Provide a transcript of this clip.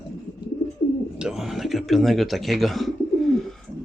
To mam nakrapionego takiego.